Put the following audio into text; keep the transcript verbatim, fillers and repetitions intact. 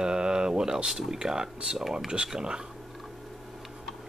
Uh, what else do we got? So I'm just gonna.